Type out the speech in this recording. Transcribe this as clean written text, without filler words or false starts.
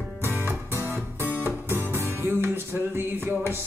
You used to leave your